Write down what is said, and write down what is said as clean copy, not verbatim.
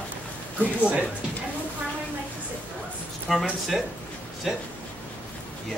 Good boy. Sit. And will Carmine like to sit for us? Carmine, sit. Sit.